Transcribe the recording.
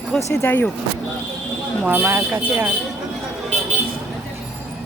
সে যাই হোক, মহামায়ার কাছে আর।